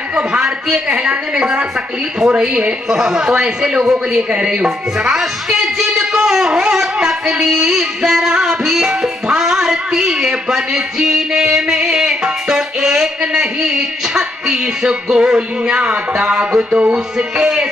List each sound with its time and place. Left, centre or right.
0.7 s speech: centre